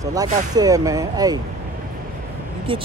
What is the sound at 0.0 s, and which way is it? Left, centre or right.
Speech, centre.